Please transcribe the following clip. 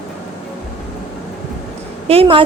এই মাছ।